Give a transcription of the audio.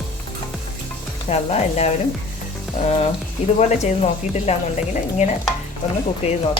ഇൻഷാ അല്ലാ എല്ലാവരും ഇതുപോലെ ചെയ്ത് നോക്കിയിട്ടില്ല എന്നുണ്ടെങ്കിൽ ഇങ്ങനെ ഒന്ന് കുക്ക് ചെയ്ത് നോക്കാം.